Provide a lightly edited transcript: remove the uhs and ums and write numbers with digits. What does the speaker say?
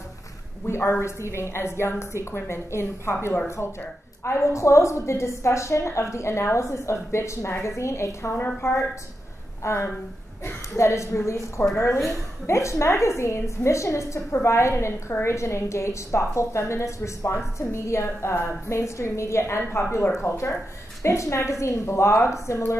We are receiving as young Sikh women in popular culture. I will close with the discussion of the analysis of Bitch Magazine, a counterpart that is released quarterly. Bitch Magazine's mission is to provide and encourage and engage thoughtful feminist response to media, mainstream media and popular culture. Bitch Magazine blog, similar